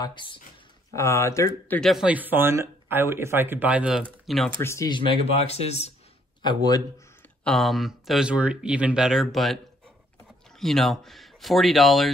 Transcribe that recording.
They're definitely fun. If I could buy the, you know, Prestige Megaboxes, I would. Those were even better, but, you know, $40.